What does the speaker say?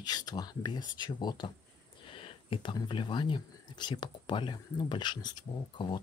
Без чего-то. И там в Ливане все покупали, ну, большинство у кого.